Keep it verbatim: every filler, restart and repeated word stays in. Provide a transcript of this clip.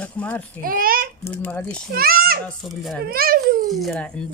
راكم عارفين الولد ما غاديش راسو بلا اللي راه عنده.